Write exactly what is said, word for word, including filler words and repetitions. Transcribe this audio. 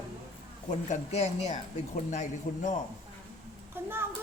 คนกลั่นแกล้งเนี่ยเป็นคนในหรือคนนอก คนนอก